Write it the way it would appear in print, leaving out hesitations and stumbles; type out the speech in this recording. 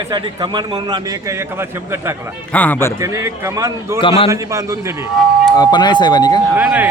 साठी कमान म्हणून आम्ही एकाला शब्द टाकला. हां हां बरं. त्याने कमान 2 लाखाची बांधून दिली. पन्हाळे साहेबांनी का? नाही.